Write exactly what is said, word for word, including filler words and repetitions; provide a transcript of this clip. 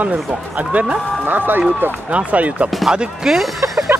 இருக்கும். அது பேர் என்ன? NASA youth hub. NASA youth hub. அதுக்கு.